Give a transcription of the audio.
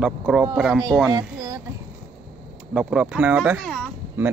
10គ្រាប់5000 10គ្រាប់ត្នោតណា។